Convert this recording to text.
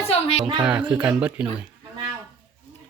ส่งให้ สองผ้าคือกันเบิดพี่น้องเอ้ย มะนาว